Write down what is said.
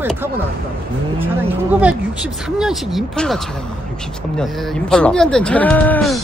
타고 나왔던 그 차량이 1963년식 임팔라 차량이에요. 63년 네, 임팔라. 60년 된 차량.